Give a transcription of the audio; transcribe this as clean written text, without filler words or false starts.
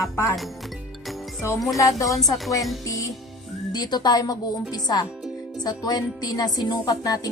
Lapad. So, mula doon sa 20, dito tayo mag-uumpisa. Sa 20 na sinukat natin.